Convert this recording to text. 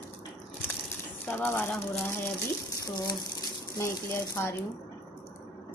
12:15 हो रहा है अभी, तो मैं एक्लेयर खा रही हूँ।